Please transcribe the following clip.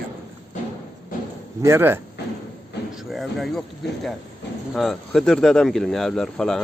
Nere? Şu evler yoktu bir de. Ha, Hıdır dedemgilin evler falan.